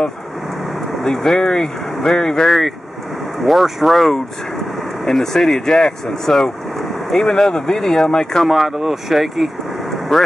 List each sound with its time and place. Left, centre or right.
1.0 s speech: centre
3.4 s speech: centre
8.5 s speech: centre